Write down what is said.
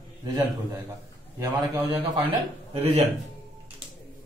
Result हो जाएगा। ये हमारा क्या हो जाएगा, फाइनल रिजल्ट।